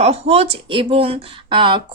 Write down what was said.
সহজ এবং।